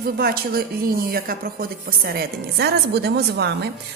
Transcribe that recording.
Ви бачили лінію, яка проходить посередині. Зараз будемо з вами